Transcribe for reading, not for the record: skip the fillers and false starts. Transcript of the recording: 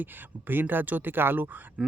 ভিন রাজ্য থেকে আলু।